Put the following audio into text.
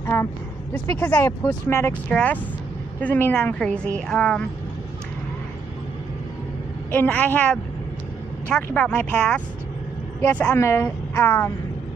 Just because I have post-traumatic stress doesn't mean that I'm crazy. And I have talked about my past. Yes, I'm a